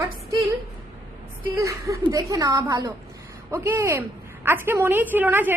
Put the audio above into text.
But still দেখে নেওয়া ভালো। ওকে, আজকে মনেই ছিল না যে।